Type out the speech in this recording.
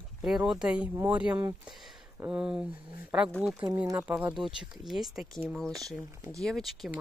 Природой, морем, прогулками на поводочек. Есть такие малыши. Девочки,